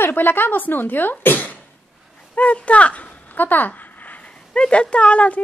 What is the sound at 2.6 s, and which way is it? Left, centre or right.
Speech, left.